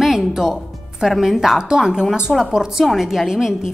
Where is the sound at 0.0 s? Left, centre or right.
Centre.